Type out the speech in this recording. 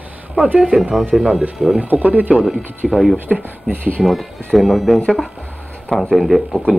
まあ、全線単線なんですけどね、ここでちょうど行き違いをして、西日野線の電車が単線で奥に。